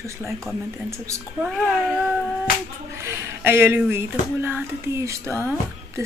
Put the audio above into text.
Dus like, comment en subscribe. En jullie weten hoe laat het is, toch? Het